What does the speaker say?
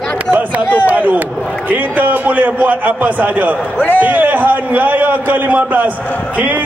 Bersatu padu, kita boleh buat apa saja. Pilihan raya ke-15, kita.